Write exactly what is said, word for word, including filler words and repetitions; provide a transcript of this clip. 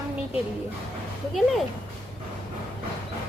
मी केली. तू केले?